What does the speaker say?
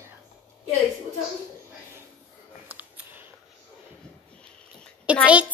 Yeah, Lacey, what time is it? It's 8.